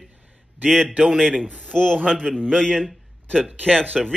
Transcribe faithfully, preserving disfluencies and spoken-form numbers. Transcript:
They're donating four hundred million dollars to cancer.